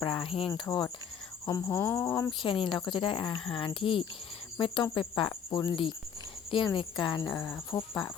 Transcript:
ปลาแห้งทอด หอมๆแค่นี้เราก็จะได้อาหารที่ไม่ต้องไปปะปนหลีกเลี่ยงในการพบปะ